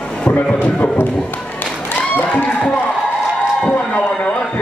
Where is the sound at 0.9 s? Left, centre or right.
Left.